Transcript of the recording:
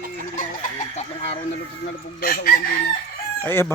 Hindi na, ay, 3 araw na lupog na lupog daw sa ulan din eh. Ay,